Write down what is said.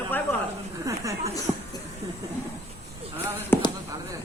কয়বার?